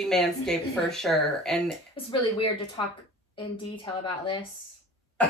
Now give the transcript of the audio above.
Manscaped for sure. And it's really weird to talk in detail about this.